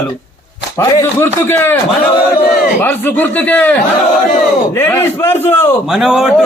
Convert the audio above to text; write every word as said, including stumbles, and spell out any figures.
Purse గుర్తుకే, purse గుర్తుకే. Ladies purse మన ఓటు.